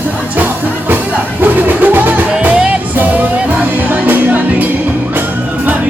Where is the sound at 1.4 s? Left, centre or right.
Right.